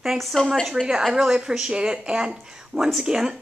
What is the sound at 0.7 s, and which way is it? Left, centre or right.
A woman's voice, centre.